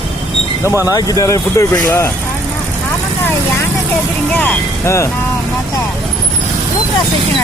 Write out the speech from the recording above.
என்னம்மா நாய்க்கு நிறைய ஃபுட்டு வைப்பீங்களா? ஆமாங்க, ஏங்க கேட்குறீங்க? ஆ. நான் சூப்பராக.